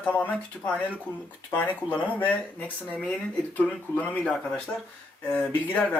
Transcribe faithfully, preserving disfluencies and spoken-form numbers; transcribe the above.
Tamamen kütüphane, kütüphane kullanımı ve Nexon M E'nin editörünün kullanımıyla arkadaşlar, e, bilgiler.